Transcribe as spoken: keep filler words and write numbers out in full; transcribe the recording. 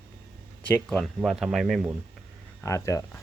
เช็คก่อนว่าทำไมไม่หมุน อาจจะ